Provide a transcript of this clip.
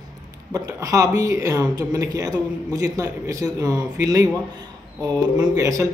But हाँ, अभी जब मैंने किया है तो मुझे इतना ऐसे फील नहीं हुआ और मैंने उनको SL।